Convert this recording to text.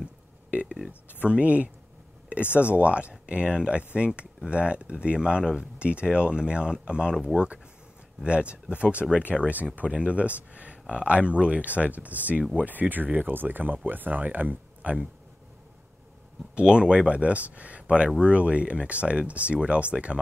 For me, it says a lot, and I think that the amount of detail and the amount of work that the folks at Redcat Racing have put into this, I'm really excited to see what future vehicles they come up with. Now, I'm blown away by this, but I really am excited to see what else they come